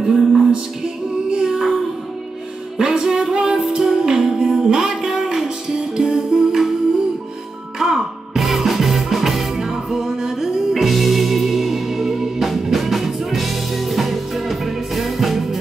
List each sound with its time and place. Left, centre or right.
0.0 s music: centre
1.3 s child singing: centre
2.8 s music: centre
7.8 s music: centre
10.8 s music: centre